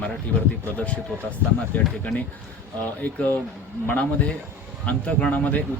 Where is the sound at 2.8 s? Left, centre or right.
Left.